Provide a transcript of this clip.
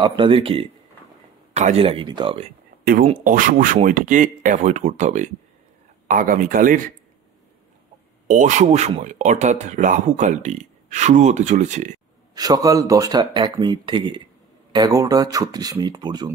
আপনাদেরকে কাজে লাগিয়ে নিতে হবে এবং অশুভ সময়টিকে অ্যাভয়েড করতে হবে। আগামীকালের অশুভ সময় অর্থাৎ রাহুকালটি শুরু হতে চলেছে সকাল 10টা 1 মিনিট থেকে 11টা 36 মিনিট পর্যন্ত।